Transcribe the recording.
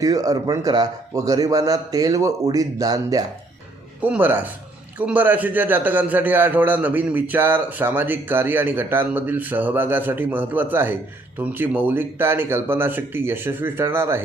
तीळ अर्पण करा व गरिबांना तेल व उडीद दान द्या. कुंभरास. कुंभ राशीच्या जातकांसाठी हा आठवडा नवीन विचार, सामाजिक कार्य आणि गटांमधील सहभागासाठी महत्त्वाचा आहे. तुमची मौलिकता आणि कल्पनाशक्ती यशस्वी ठरणार आहे.